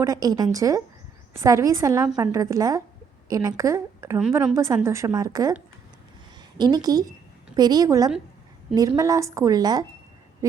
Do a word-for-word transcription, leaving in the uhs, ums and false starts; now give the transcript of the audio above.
கூட இணைஞ்சு சர்வீஸ் எல்லாம் பண்ணுறதுல எனக்கு ரொம்ப ரொம்ப சந்தோஷமாக இருக்குது. இன்றைக்கி பெரியகுளம் நிர்மலா ஸ்கூலில்.